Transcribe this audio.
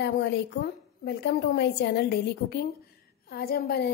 अस्सलामुअलैकुम, welcome to my channel daily cooking. आज हम बनाएंगे।